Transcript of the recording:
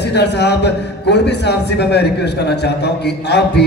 तहसीलदार साहब कोलबे साहब से मैं रिक्वेस्ट करना चाहता हूं कि आप भी।